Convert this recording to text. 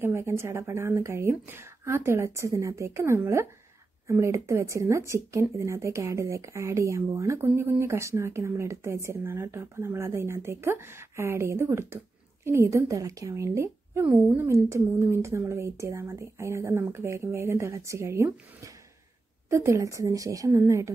വേഗം ചടപടാന്ന് കഴിയും. ആ തിളച്ചതിനകത്തേക്ക് നമ്മളെടുത്ത് വെച്ചിരുന്ന ചിക്കൻ ഇതിനകത്തേക്ക് ആഡ് ചെയ്യാൻ പോവാണ്. കുഞ്ഞു കുഞ്ഞു കഷ്ണമാക്കി നമ്മൾ എടുത്ത് വെച്ചിരുന്നതാണ് കേട്ടോ. അപ്പോൾ നമ്മളത് ഇതിനകത്തേക്ക് ആഡ് ചെയ്ത് കൊടുത്തു. ഇനി ഇതും തിളയ്ക്കാൻ വേണ്ടി ഒരു 3 മിനിറ്റ് നമ്മൾ വെയിറ്റ് ചെയ്താൽ മതി. അതിനകം നമുക്ക് വേഗം വേഗം തിളച്ച് കഴിയും. ഇത് തിളച്ചതിന് ശേഷം നന്നായിട്ട്